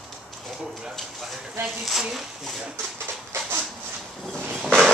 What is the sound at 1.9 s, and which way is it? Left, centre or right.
Speech, centre.